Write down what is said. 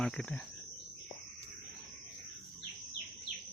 মার্কেটে।